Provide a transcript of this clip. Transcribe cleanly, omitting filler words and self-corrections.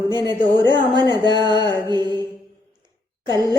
ನೆನೆದೋರ ಮನದಾಗೆ. ಕಲ್ಲ.